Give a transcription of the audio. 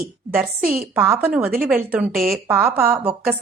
దర్శి పాపను వదిలి వెళ్తుంటే పాప ఒక్కసారి.